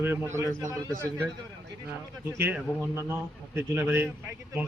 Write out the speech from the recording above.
মন্ডলের মন্ডল প্রেসিডেন্ট দুকে এবং অন্যান্য জোলাইবাড়ি।